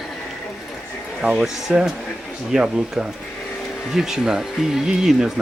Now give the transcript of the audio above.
А ось це яблука. Дівчина, і її не знаю.